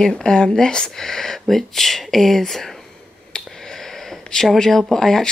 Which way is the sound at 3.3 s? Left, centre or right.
Centre.